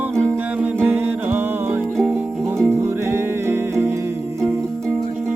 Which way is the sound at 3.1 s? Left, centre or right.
Right.